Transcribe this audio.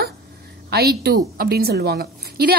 I2 அப்படின்னு சொல்லுவாங்க. இதே.